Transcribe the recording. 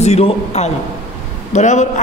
0 I, બરાબર?